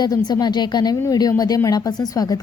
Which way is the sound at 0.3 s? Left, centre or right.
Left.